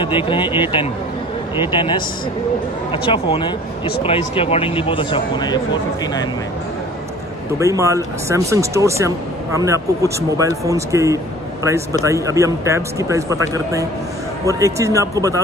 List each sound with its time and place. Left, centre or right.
0.0 s speech: centre
7.5 s speech: centre